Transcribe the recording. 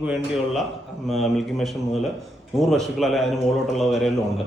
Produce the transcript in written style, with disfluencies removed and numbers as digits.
വേണ്ടിയുള്ള milking machine മുതൽ 100 പശുക്കൾ അല്ലെങ്കിൽ അതിന് മുകളിലോട്ടുള്ള വരെയെല്ലാം ഉണ്ട്.